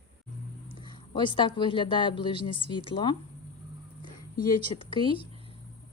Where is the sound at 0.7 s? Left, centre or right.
Centre.